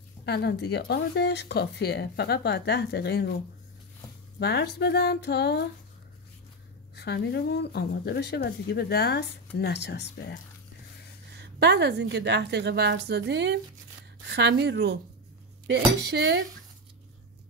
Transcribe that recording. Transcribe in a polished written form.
الان دیگه آردش کافیه، فقط باید 10 دقیقه این رو ورز بدم تا خمیرمون آماده بشه و دیگه به دست نچسبه. بعد از اینکه 10 دقیقه ورز دادیم، خمیر رو به این شکل.